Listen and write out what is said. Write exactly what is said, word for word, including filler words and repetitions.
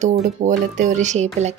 തോട് പോലത്തെ ഒരു ഷേപ്പിലൊക്കെ.